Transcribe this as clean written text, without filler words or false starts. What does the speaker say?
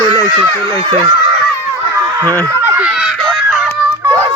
চলে আইছে, চলে আইছে। হ্যাঁ।